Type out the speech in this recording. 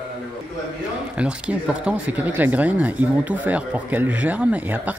Alors ce qui est important, c'est qu'avec la graine, ils vont tout faire pour qu'elle germe et à partir